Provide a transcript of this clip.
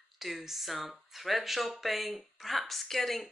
Do some thread shopping, perhaps getting